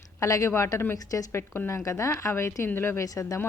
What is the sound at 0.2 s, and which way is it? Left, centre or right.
A woman's voice, left.